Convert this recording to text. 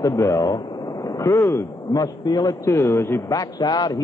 The bill. Cruz must feel it too as he backs out.